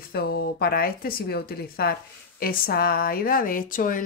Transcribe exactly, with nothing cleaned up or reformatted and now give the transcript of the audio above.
Para este sí voy a utilizar esa idea. De hecho, el